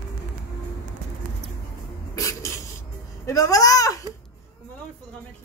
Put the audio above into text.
Et ben voilà. Maintenant, il faudra mettre